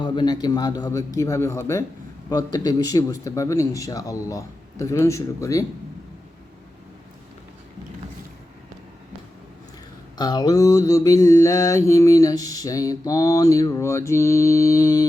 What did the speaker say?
হবে নাকি মাদ হবে, কিভাবে হবে, প্রত্যেকটা বিষয় বুঝতে পারবেন ইনশাআল্লাহ। তো চলুন শুরু করি। আউযু বিল্লাহি মিনাশ শাইতানির রাজীম।